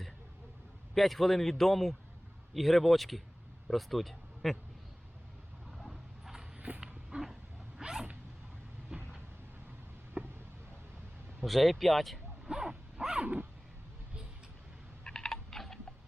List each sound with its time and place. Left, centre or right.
0.9 s a man's voice: centre
5.7 s vehicle: centre
6.6 s dog: right
6.8 s dog: centre
7.8 s vehicle: centre
10.2 s a sound: right
11.4 s a man's voice: centre
12.5 s zipper: centre
13.2 s dog: right
15.0 s typing: centre